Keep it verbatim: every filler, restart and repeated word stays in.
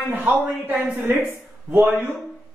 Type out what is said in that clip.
How many times will its volume